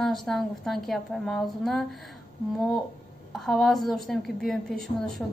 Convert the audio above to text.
Шудан гуфтанд, ки апай Мавзуна, мо ҳавас доштем, ки биёем пеши шумо.